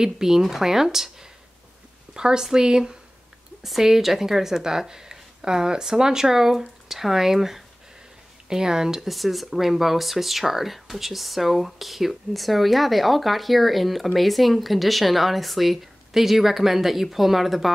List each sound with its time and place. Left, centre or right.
0.0 s speech: centre
2.1 s speech: centre
9.1 s speech: centre